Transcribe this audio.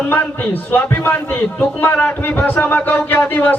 સન્માનથી, સ્વાભિમાનથી, ટૂંકમાં રાઠવી ભાષામાં કહું કે આદિવાસી.